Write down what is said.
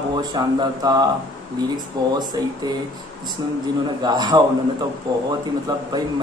बहुत शानदार था, लिरिक्स बहुत सही थे, जिन्होंने गाया उन्होंने तो बहुत ही मतलब भाई।